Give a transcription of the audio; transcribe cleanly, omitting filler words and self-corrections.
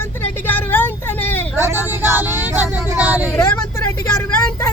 రెడ్డి గారు వెంటనే రేవంత్ రెడ్డి గారు వెంటనే.